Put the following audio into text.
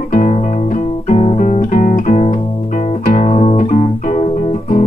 (no speech)